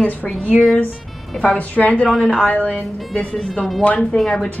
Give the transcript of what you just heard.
This for years. If I was stranded on an island, this is the one thing I would